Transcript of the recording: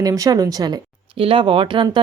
నిమిషాలు ఉంచాలి. ఇలా వాటర్ అంతా.